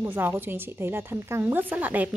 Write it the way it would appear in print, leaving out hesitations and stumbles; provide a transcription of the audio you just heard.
Một giò cô chú anh chị thấy là thân căng mướt rất là đẹp.